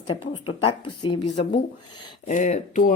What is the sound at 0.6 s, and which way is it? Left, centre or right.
Speech, centre.